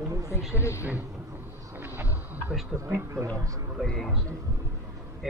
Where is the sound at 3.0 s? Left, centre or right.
Right.